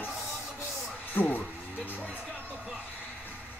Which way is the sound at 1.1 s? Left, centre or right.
Left.